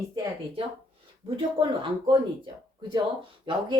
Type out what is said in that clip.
있어야 되죠? 무조건 왕권이죠. 그죠? 여기에.